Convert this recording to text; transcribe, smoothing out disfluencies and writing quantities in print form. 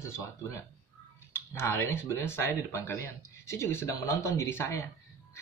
Sesuatu, nah. Nah, hari ini sebenarnya saya di depan kalian, saya juga sedang menonton diri saya.